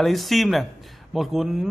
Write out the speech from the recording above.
Lấy sim này, một cuốn.